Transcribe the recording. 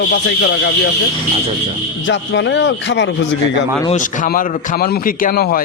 বাছাই করা গাভী আছে। আচ্ছা আচ্ছা। জাত মানে খামার উপযোগী গাভী। মানুষ খামারমুখী কেন হয়?